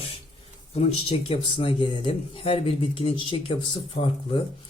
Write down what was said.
Bunun çiçek yapısına gelelim. Her bir bitkinin çiçek yapısı farklı.